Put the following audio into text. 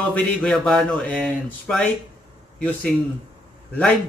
Strawberry, guyabano, and Sprite using lime